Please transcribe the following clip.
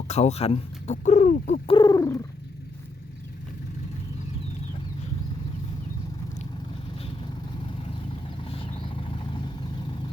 เขาขัน กุ๊กกรู กุ๊กกรู